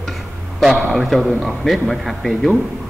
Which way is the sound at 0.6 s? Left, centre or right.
Centre.